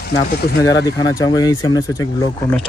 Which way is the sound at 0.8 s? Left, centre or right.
Centre.